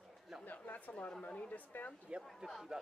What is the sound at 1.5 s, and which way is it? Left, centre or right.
Speech, left.